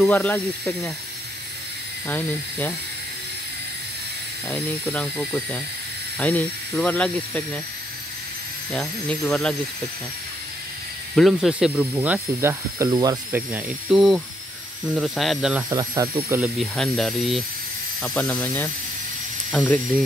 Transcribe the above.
Keluar lagi speknya. Nah ini ya. Nah ini kurang fokus ya. Nah ini keluar lagi speknya. Ya, ini keluar lagi speknya. Belum selesai berbunga sudah keluar speknya. Itu menurut saya adalah salah satu kelebihan dari apa namanya anggrek.